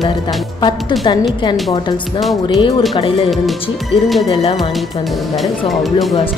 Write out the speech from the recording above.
தான் 10 தண்ணி can bottles தான் ஒரே ஒரு கடையில் இருந்துச்சு. இருந்ததெல்லாம் வாங்கிட்டு வந்திருந்தார். ஸோ அவ்வளோ.